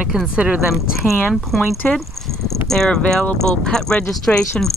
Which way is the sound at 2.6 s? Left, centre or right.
Centre.